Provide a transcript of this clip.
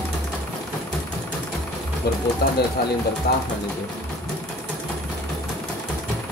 Berputar dan saling bertahan itu.